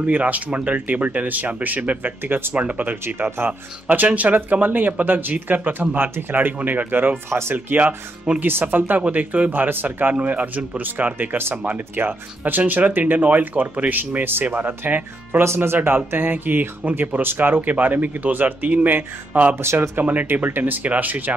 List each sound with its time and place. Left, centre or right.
0.0 s speech: right
2.2 s speech: right
2.5 s speech: right
3.2 s speech: right
3.9 s speech: right
7.2 s speech: right
7.5 s speech: right
8.4 s speech: right
9.5 s speech: right
11.3 s speech: right
15.4 s speech: right
19.6 s speech: right
20.0 s speech: right